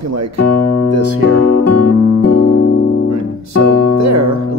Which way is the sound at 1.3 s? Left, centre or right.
Left.